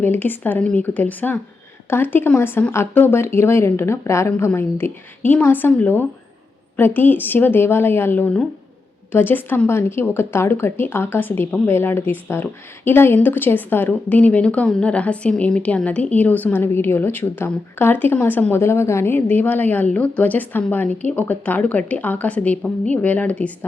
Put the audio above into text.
వెలిగిస్తారని మీకు తెలుసా? కార్తీక మాసం అక్టోబర్ 22న ప్రారంభమైంది. ఈ మాసంలో ప్రతి శివ దేవాలయాల్లోనూ ధ్వజస్తంభానికి ఒక తాడు కట్టి ఆకాశ దీపం వేలాడదీస్తారు. ఇలా ఎందుకు చేస్తారు? దీని వెనుక ఉన్న రహస్యం ఏమిటి అన్నది ఈరోజు మన వీడియోలో చూద్దాము. కార్తీక మాసం మొదలవగానే దేవాలయాల్లో ధ్వజస్తంభానికి ఒక తాడు కట్టి ఆకాశ దీపంని వేలాడదీస్తారు.